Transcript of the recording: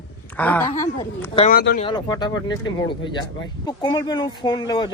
હા. બધા સાંભળીએ. કઈ વાંધો નહીં, હાલો ફટાફટ નીકળી, મોડું થઈ જાય ભાઈ. તો કોમલબેન, હું ફોન લેવા.